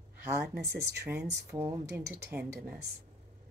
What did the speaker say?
Hardness is transformed into tenderness.